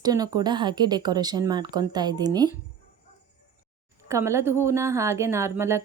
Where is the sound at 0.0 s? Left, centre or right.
Centre.